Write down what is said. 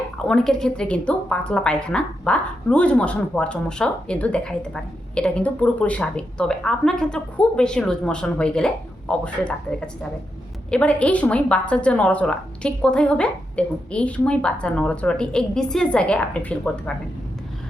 অনেকের ক্ষেত্রে কিন্তু পাতলা পায়খানা বা লুজ মোশন হওয়ার সমস্যাও কিন্তু দেখা যেতে পারে। এটা কিন্তু পুরোপুরি স্বাভাবিক। তবে আপনার ক্ষেত্রে খুব বেশি লুজ মোশন হয়ে গেলে অবশ্যই ডাক্তারের কাছে যাবেন। এবারে এই সময় বাচ্চার যে নড়াচড়া ঠিক কোথায় হবে? দেখুন, এই সময় বাচ্চার নড়াচড়াটি এক বিশেষ জায়গায় আপনি ফিল করতে পারবেন।